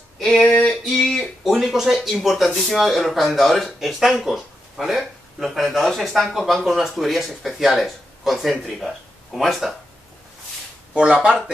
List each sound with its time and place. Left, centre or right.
0.2 s a sound: centre
1.4 s speech: centre
10.9 s speech: centre